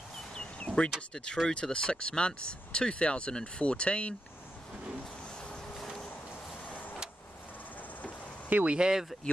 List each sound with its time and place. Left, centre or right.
0.3 s a sound: centre
1.1 s speech: centre
5.8 s vehicle: centre
8.5 s speech: right
8.7 s speech: centre